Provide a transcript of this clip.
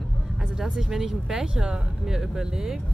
Also dass ich, wenn ich einen Becher mir überlege,